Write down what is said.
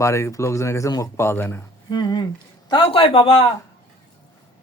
বাড়ির লোকজনের কাছে মুখ পাওয়া যায় না। হুম হুম তাও কয় বাবা।